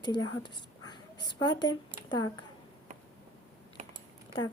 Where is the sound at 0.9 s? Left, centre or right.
Centre.